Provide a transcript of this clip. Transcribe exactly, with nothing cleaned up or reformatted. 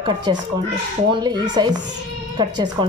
Cut చేసుకోండి. Only ఈ size cut చేసుకోండి.